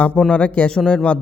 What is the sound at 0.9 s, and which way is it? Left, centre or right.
Speech, left.